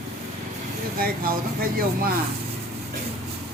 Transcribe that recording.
ไข่เขาทั้งไข่เยี่ยวมา